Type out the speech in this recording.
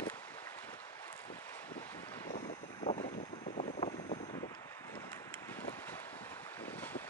(no speech)